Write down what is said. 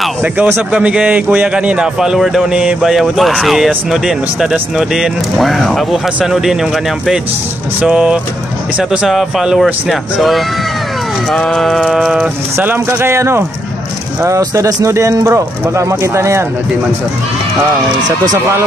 Nagkausap kami kay Kuya kanina, follower daw ni Bayaw to, si Asnudin, Ustad Asnudin, wow. Abu Hasanuddin yung kanyang page. So, isa to sa followers niya. So, salam ka kay ano, Ustad Asnudin bro, baka makita niya yan. Isa to sa follower.